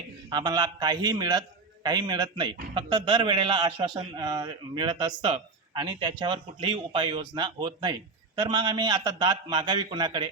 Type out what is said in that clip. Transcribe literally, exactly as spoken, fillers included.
आम्हाला काही मिळत काही मिळत नाही. फक्त दरवेळेला आश्वासन अ, मिळत असतं आणि त्याच्यावर कुठलीही उपाययोजना होत नाही. तर मग आम्ही आता दाद मागावी कुणाकडे?